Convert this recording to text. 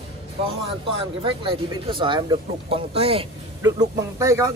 Và hoàn toàn cái vách này thì bên cơ sở em được đục bằng tay, được đục bằng tay các bác.